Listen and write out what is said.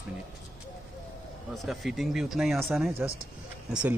Minute. और उसका fitting भी उतना ही आसान है, जस्ट ऐसे।